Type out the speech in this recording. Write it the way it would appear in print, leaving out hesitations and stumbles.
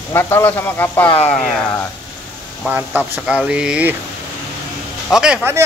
Martala sama kapas. Iya. Mantap sekali. Oke, Fani,